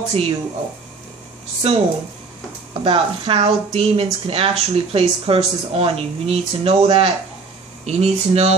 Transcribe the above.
To you soon about how demons can actually place curses on you. You need to know that. You need to know.